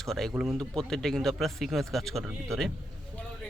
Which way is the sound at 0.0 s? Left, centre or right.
Centre.